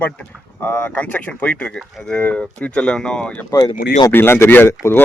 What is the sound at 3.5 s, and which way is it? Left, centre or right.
Speech, left.